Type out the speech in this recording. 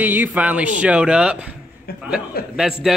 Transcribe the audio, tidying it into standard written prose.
You finally showed up. That's